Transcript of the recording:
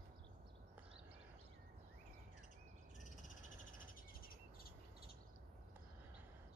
(no speech)